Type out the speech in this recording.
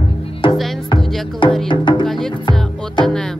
Дизайн-студия «Колорит». Коллекция ОТН.